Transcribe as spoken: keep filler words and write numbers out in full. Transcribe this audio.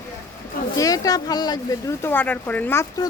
যেটা ভাল লাগবে দ্রুত অর্ডার করেন, মাত্র।